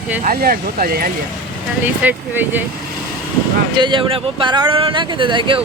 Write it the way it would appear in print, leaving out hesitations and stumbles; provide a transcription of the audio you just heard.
છે. હાલ્યા જોતા જાય, હાલ્યા. ખાલી સાઈડથી વહી જાય. જોજે, હમણાં પપ્પા રાડો ન નાખે તો તારે કેવું.